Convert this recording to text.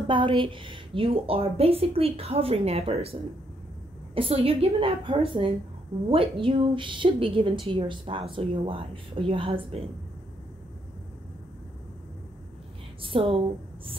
About it. You are basically covering that person. And so you're giving that person what you should be giving to your spouse or your wife or your husband. So